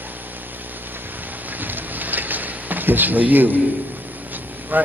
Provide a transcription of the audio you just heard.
It's for you.